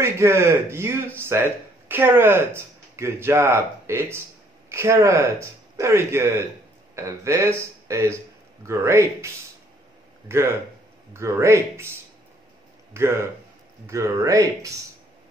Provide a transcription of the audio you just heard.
Very good. You said carrot. Good job. It's carrot. Very good. And this is grapes. G, grapes. G, grapes.